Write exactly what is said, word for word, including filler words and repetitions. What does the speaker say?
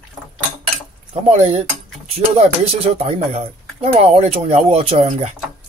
咁我哋主要都係俾少少底味佢，因為我哋仲有個醬嘅。